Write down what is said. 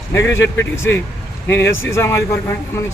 Nagari ZPTC. నేను SC సామాజిక వర్గానికి సంబంధించిన.